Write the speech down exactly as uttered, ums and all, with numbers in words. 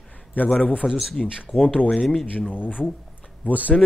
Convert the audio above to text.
E agora eu vou fazer o seguinte, control M de novo, vou selecionar.